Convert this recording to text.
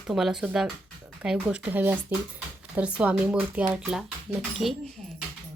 तुम्हालासुद्धा काही गोष्टी हव्या असतील तर स्वामी मूर्ती आर्टला नक्की.